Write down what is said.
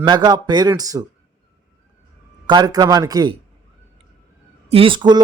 Mega parents కార్యక్రమానికి ఈ స్కూల్లో.